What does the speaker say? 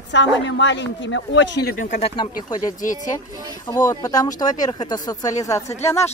Самыми маленькими очень любим, когда к нам приходят дети. Вот, потому что, во-первых, это социализация для наших.